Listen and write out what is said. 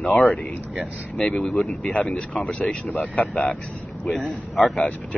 Minority, Yes. maybe we wouldn't be having this conversation about cutbacks with archives, particularly.